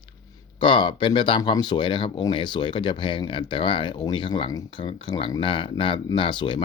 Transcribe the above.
ก็เป็นไปตามความสวยนะครับ องค์ไหนสวยก็จะแพงแต่ว่าองค์นี้ข้างหลังหน้าสวยมาก